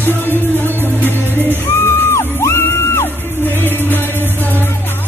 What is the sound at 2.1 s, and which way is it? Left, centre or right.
Music, left.